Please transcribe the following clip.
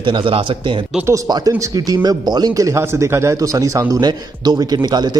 नजर आ सकते हैं। दोस्तों स्पार्टन्स की टीम में बॉलिंग के लिहाज से देखा जाए तो सनी सांधू ने 2 विकेट निकाले थे।